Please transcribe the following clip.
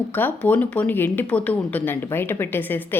ముక్క పోను పోను ఎండిపోతూ ఉంటుందండి బయట పెట్టేసేస్తే.